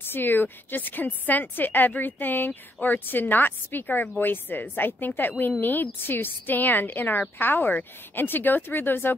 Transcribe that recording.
to just consent to everything or to not speak our voices. I think that we need to stand in our power and to go through those